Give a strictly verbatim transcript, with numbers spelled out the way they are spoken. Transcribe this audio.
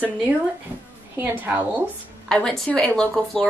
Some new hand towels. I went to a local floral